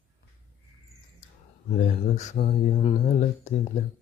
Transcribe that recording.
விவசாய நிலத்தில்.